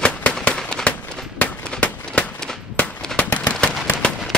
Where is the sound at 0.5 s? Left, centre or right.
Centre.